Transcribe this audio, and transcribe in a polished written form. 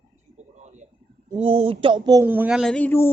โอ้ เจาะโป่งเหมือนกันเลยนี่ดู